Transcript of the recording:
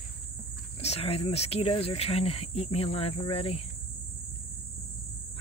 Sorry, the mosquitoes are trying to eat me alive already.